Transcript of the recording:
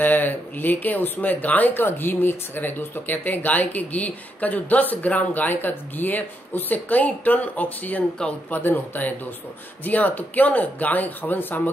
लेके उसमें गाय का घी मिक्स करें दोस्तों। कहते हैं गाय के घी का जो 10 ग्राम गाय का घी है उससे कई टन ऑक्सीजन का उत्पादन होता है दोस्तों। जी हाँ, तो क्यों ना गाय हवन सामग्री।